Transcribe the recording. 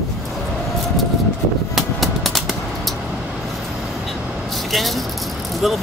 Again, a little